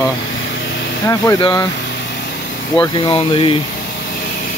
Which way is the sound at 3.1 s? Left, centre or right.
Left.